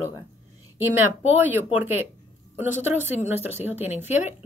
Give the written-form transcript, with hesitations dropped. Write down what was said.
Y me apoyo porque nosotros, si nuestros hijos tienen fiebre,